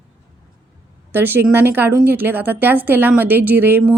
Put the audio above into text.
तर शेंगदाणे काढून घेतलेत. आता त्याच तेलामध्ये जिरे,